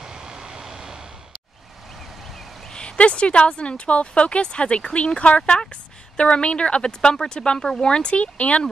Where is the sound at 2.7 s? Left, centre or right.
Left.